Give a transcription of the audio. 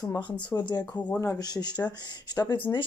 Machen zu der Corona-Geschichte. Ich glaube jetzt nicht,